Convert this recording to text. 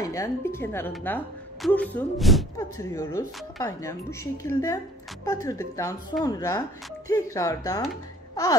Aynen bir kenarında dursun. Batırıyoruz. Aynen bu şekilde. Batırdıktan sonra tekrardan